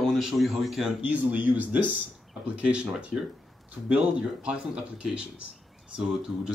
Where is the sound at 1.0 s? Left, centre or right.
Right.